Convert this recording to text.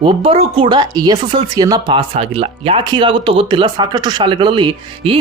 ಒಬ್ಬರೂ ಕೂಡ SSLCಯನ್ನ ಪಾಸ್ ಆಗಿಲ್ಲ. ಯಾಕೆ ಹೀಗಾಗುತ್ತೋ ಗೊತ್ತಿಲ್ಲ. ಸಾಕಷ್ಟು ಶಾಲೆಗಳಲ್ಲಿ ಈ